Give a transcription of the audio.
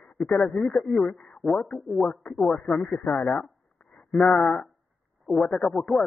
Italazimika iwe watu wasimamishe sala na watakapotoa.